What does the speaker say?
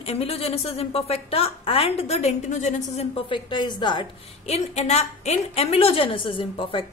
Amelogenesis imperfecta and the dentinogenesis imperfecta is that in amelogenesis imperfecta,